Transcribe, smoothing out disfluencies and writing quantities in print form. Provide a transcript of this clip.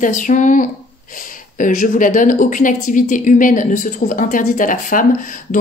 Citation, je vous la donne. Aucune activité humaine ne se trouve interdite à la femme.